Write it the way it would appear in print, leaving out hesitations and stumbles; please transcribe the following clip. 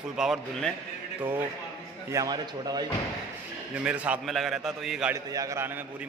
Full power धुलने। तो ये हमारे छोटा भाई जो मेरे साथ में लगा रहता, तो ये गाड़ी तैयार कराने में पूरी।